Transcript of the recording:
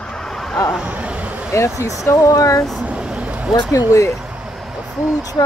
In a few stores, working with a food truck.